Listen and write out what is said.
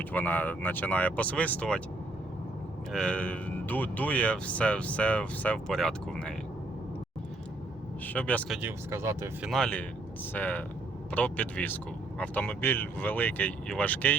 Вона починає посвистувати. Дує, все в порядку в неї. Що б я хотів сказати в фіналі, це про підвіску. Автомобіль великий і важкий.